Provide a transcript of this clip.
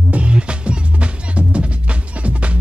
(no speech)